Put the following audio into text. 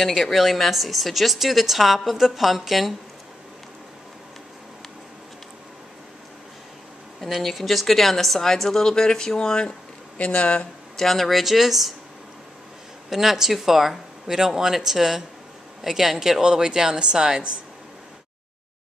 Going to get really messy. So just do the top of the pumpkin, and then you can just go down the sides a little bit if you want, down the ridges, but not too far. We don't want it to, again, get all the way down the sides.